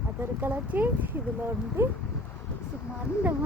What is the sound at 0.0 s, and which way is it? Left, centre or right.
Speech, right.